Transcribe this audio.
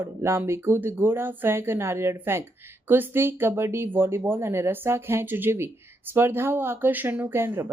લાંબી કૂદ, ગોળા ફેંક, નારિયેળ ફેંક, કુસ્તી, કબડ્ડી, વોલીબોલ અને રસ્સા ખેંચ જેવી સ્પર્ધાઓ આકર્ષણનું કેન્દ્ર.